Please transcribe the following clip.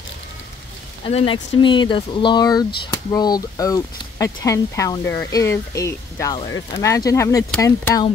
And then next to me, this large rolled oats, a 10 pounder is $8. Imagine having a 10-pound